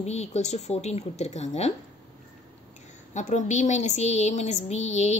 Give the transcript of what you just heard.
B equals to 14 கொடுத்துருக்காங்க. அப்புறம் b minus a, a minus b, a.